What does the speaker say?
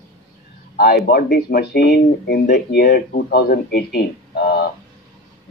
I bought this machine in the year 2018.